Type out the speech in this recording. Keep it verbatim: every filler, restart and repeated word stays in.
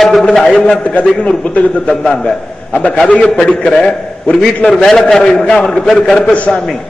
பொழுது அயல்நாட்டு கதைகள்னு ஒரு புத்தகத்தை தந்தாங்க. அந்த கதையை படிக்கிற ஒரு வீட்டுல ஒரு வேலைக்காரர் இருக்கான், அவனுக்கு பேரு கருப்பசாமி.